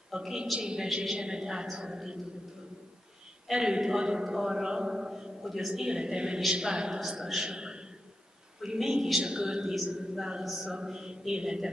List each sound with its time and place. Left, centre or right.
0.1 s a man's voice: centre
3.4 s a man's voice: centre
7.3 s a sound: centre
8.5 s a man's voice: centre